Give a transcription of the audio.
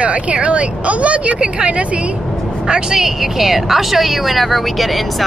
I can't really, oh look, you can kind of see. Actually, you can't. I'll show you whenever we get inside.